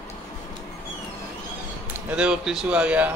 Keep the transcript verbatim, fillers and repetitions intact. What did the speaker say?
ये देखो कृषु आ गया।